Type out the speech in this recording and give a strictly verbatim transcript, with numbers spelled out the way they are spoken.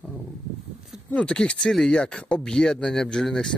Ну, таких цілей, як об'єднання бджолиних сімей.